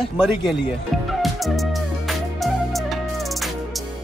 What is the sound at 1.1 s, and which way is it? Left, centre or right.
Music, centre.